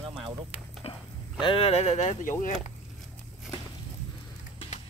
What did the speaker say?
Nó màu rút. Để tôi vũ nha.